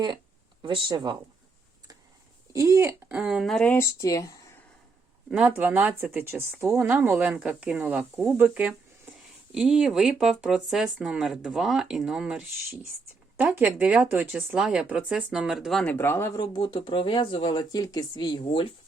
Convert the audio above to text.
Вишивала. І нарешті на 12 число нам Оленка кинула кубики і випав процес номер 2 і номер 6. Так як 9 числа я процес номер 2 не брала в роботу, пров'язувала тільки свій гольф.